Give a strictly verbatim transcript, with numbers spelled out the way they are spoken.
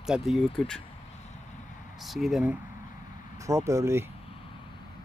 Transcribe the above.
That you could see them properly.